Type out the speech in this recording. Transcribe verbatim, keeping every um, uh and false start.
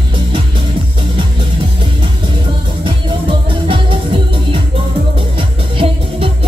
마음대로 뭐든 다 할 수 있고 행복.